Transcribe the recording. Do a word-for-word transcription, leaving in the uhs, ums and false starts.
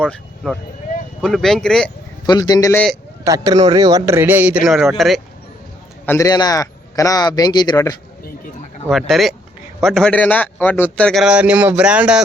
ನೋಡ್ರಿ ನೋಡ್ರಿ, ಫುಲ್ ಬೆಂಕಿ ರೀ, ಫುಲ್ ತಿಂಡಿಲೆ ಟ್ರಾಕ್ಟರ್ ನೋಡ್ರಿ. ಒಟ್ಟು ರೆಡಿ ಆಗೈತ್ರಿ ನೋಡ್ರಿ ಒಟ್ಟ ರೀ. ಅಂದ್ರೆ ಏನ ಕನ ಬೆಂಕಿ ಐತ್ರಿ ಒಟ್ರಿ ಒಟ್ಟ ರೀ. ಒಟ್ಟು ಹೊಡ್ರಿ ಅಣ್ಣ, ಒಟ್ಟು ಉತ್ತರ ಕನ್ನಡ ನಿಮ್ಮ ಬ್ರ್ಯಾಂಡ್.